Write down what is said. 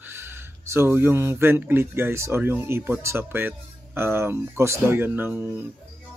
So, yung vent gleet guys, or yung ipot sa puwet, cause daw yun ng